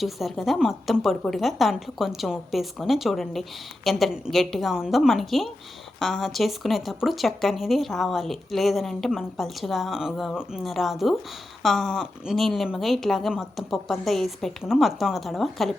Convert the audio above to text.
చూసారు కదా, మొత్తం పొడి పొడిగా దాంట్లో కొంచెం ఉప్పు వేసుకొని చూడండి ఎంత గట్టిగా ఉందో. మనకి చేసుకునేటప్పుడు చెక్క అనేది రావాలి, లేదనంటే మనకి పలుచగా రాదు. నీళ్ళు నిమ్మగా ఇట్లాగే మొత్తం పప్పు అంతా వేసి పెట్టుకుని మొత్తం ఒక తడవ కలిపి.